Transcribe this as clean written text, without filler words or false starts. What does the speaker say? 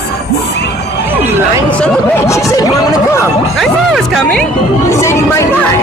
You lying son of a bitch. You said you weren't gonna come. I said I was coming. You said you might not.